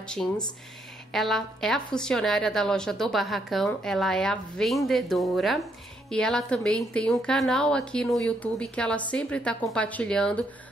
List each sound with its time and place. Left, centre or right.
0.0 s a woman's voice: centre